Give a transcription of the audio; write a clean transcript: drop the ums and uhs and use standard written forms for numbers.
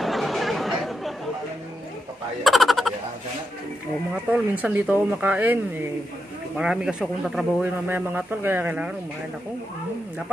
Papaya. Papaya sana. O mga tol, minsan dito ako makain. Eh, marami kasi akong tatrabahuin mamaya mga tol, kaya kailangan kumain ako. Dapat.